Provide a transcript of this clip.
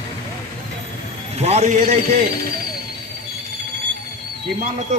వారు ఏదైతే డిమాండ్లతో.